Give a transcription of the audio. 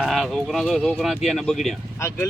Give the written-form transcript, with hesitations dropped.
આ છોકરા તો છોકરા ત્યાં બગડ્યા. આ.